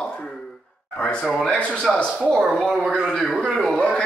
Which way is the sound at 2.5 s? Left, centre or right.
Centre.